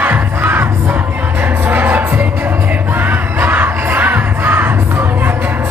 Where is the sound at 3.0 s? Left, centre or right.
Right.